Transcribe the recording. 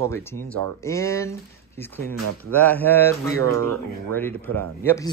1218s are in. He's cleaning up that head. We are ready to put on. Yep, he's